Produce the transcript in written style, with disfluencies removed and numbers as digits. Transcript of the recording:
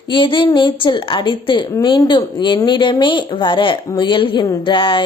எதிர் நீச்சல் அடித்து மீண்டும் என்னிடமே வர முயல்கின்றாய்.